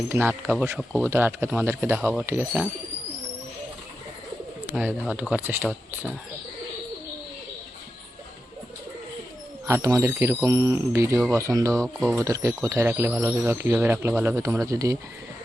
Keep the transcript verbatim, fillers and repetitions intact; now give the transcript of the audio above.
একদিন আটকাবো, সব কবুতর আটকে তোমাদেরকে দেখাবো, ঠিক আছে? এই দেখো ঢোকার চেষ্টা হচ্ছে। আর তোমাদের কীরকম ভিডিও পছন্দ, কবুতরকে কোথায় রাখলে ভালো হবে বা কীভাবে রাখলে ভালো হবে, তোমরা যদি।